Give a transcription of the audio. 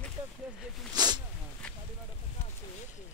Face देखिन्छ। पछाडिबाट त कहाँ त्यो हो त्यो।